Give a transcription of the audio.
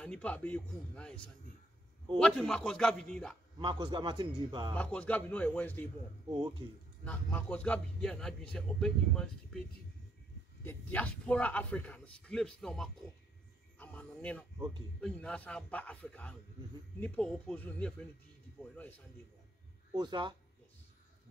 Nipa a bɛyɛ cool na ayɛ Sunday. What is Marcus Garvey din da? Marcus Garvey, Martin din paa. Marcus Garvey no yɛ Wednesday born. Oh, okay. Na Marcus Garvey yɛ n'adwene sɛ ɔbɛ emancipate the diaspora African slaves na ɔmo akɔ amanɔne no. Nyinaa san ba Africa ha no. Nipa a ɔpose no ne yɛfrɛ no D. Boy, na ɔyɛ Sunday born. Oh, saa. Yes.